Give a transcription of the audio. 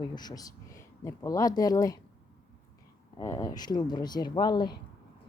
Щось не поладили, шлюб розірвали.